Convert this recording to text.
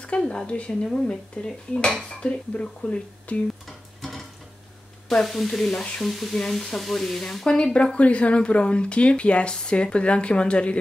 Scaldato, ci andiamo a mettere i nostri broccoletti. Poi appunto li lascio un pochino insaporire. Quando i broccoli sono pronti, PS, potete anche mangiarli.